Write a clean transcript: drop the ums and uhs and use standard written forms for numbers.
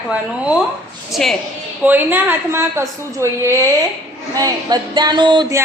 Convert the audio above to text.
રાખવાનું છે. કોઈના હાથમાં કશું જોઈએ નહીં. બધાનું ધ્યાન.